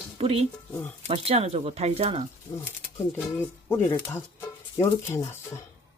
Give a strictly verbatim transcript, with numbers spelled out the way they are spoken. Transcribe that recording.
뿌리? 응. 맛있잖아, 저거. 달잖아. 응. 근데 이 뿌리를 다 요렇게 해놨어.